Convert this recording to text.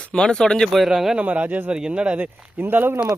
மனசு உடஞ்சி போயிடுறாங்க நம்ம ராஜேஸ்வரி. என்னடா இது, இந்த அளவுக்கு நம்ம